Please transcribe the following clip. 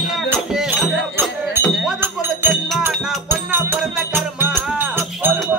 போதும் போதும் ஜென்மா, நான் பொண்ணா பிறந்த கர்மா.